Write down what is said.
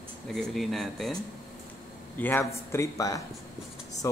Lagay uli natin. You have 3 pa. So,